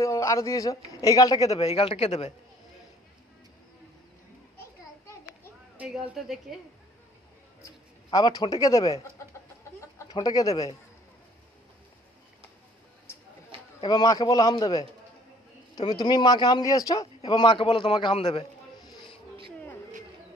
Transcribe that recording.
আরো দিয়েছো। এই গালটা কে দেবে? এই গালটা কে দেবে? এই গালটা দেখে। আবার ঠোঁটে কে দেবে? ঠোঁটে কে দেবে? এবার মাকে বলো হাম দেবে। তুমি মাকে হাম দিয়ে এসছো, এবার মাকে বলো তোমাকে হাম দেবে।